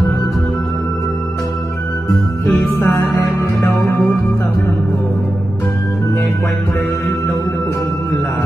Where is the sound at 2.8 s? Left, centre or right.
Left.